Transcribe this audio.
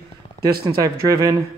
Distance I've driven.